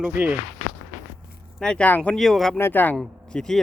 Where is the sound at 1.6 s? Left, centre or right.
Centre.